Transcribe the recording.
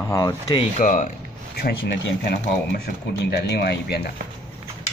然后这一个圈形的垫片的话，我们是固定在另外一边的。